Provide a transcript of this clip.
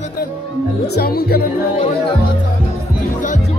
Chamun kana.